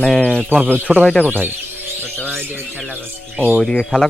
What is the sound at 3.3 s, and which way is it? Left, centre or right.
Speech, right.